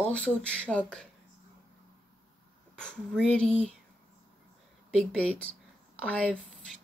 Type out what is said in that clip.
Also chuck pretty big baits. I've